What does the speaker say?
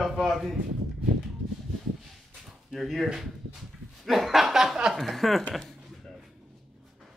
Bobby. You're here.